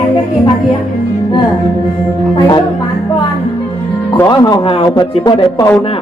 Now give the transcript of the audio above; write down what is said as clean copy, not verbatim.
จังกี่บาทเดียว เออ ไปโรงพยาบาลก่อน ขอห่าวๆ พัดสิบ่ได้เป่าน้